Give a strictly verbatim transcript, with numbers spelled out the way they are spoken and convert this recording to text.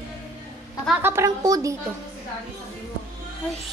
Nakakaprang po dito. Ay.